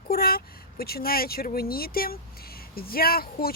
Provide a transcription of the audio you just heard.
Сакура починає червоніти. Я хочу.